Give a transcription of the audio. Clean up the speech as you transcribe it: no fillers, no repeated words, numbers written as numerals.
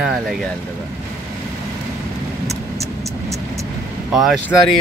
Hale geldi be. Ağaçlar iyi.